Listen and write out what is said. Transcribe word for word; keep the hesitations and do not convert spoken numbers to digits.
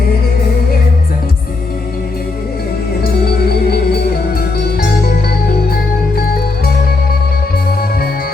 จังสี